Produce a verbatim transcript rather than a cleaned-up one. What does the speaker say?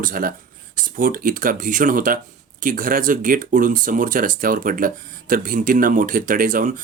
झाला. स्फोट इतका भीषण होता की घराचं गेट उडून समोरच्या रस्त्यावर पडलं, तर भिंतींना मोठे तडे जाऊन.